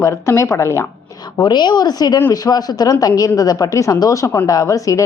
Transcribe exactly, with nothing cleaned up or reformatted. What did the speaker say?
வருத்தமே படலையாம். ஒரே ஒரு சீடன் விசுவாசத்துடன் தங்கியிருந்ததை பற்றி சந்தோஷம் கொண்ட அவர் சீடன்.